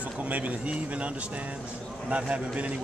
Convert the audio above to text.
Maybe that he even understands, not having been anywhere.